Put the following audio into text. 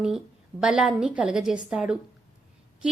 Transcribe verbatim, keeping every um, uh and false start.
బలాన్ని కలగజేస్తాడు.